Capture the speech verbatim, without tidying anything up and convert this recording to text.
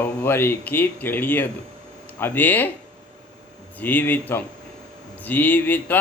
ఎవ్వరికీ తెలియదు. అదే జీవితం. జీవిత.